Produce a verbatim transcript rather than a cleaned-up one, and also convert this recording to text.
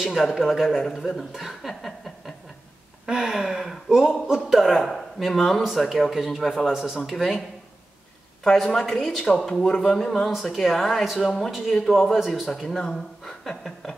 Xingado pela galera do Vedanta. O Uttara Mimamsa, que é o que a gente vai falar na sessão que vem, faz uma crítica ao Purva Mimamsa, que é, ah, isso é um monte de ritual vazio, só que não.